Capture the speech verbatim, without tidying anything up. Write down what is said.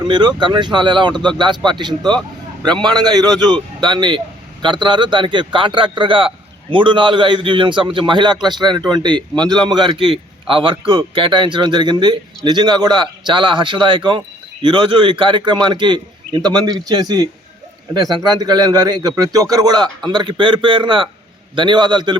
మీరు convention hall ఎలా ఉంటుందో గ్లాస్ పార్టీషన్తో బ్రహ్మాండంగా ఈరోజు దాన్ని కడుతున్నారు. దానికి కాంట్రాక్టర్గా మూడు నాలుగు ఐదు డివిజన్కి సంబంధించి మహిళా క్లస్టర్ అయినటువంటి మంజులమ్మ గారికి ఆ వర్క్ కేటాయించడం జరిగింది. నిజంగా కూడా చాలా హర్షదాయకం. ఈరోజు ఈ కార్యక్రమానికి ఇంతమంది విచ్చేసి, అంటే సంక్రాంతి కళ్యాణ్ గారి, ఇంకా ప్రతి ఒక్కరు కూడా అందరికీ పేరు పేరున ధన్యవాదాలు తెలుపు.